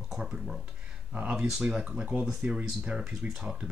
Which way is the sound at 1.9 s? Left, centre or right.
Right.